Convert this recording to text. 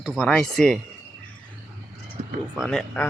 তুফান আইছে, তুফানে।